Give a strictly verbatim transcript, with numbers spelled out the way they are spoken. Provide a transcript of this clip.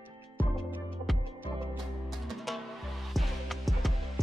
(no speech)